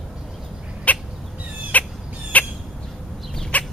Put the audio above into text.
(no speech)